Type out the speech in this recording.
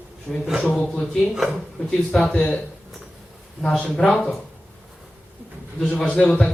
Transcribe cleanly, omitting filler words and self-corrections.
Що Він прийшов у плоті, хотів стати нашим братом. Дуже важливо так.